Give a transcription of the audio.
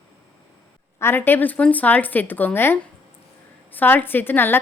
அரை table spoon salt சேர்த்துக்கோங்க. Salt சேர்த்து நல்லா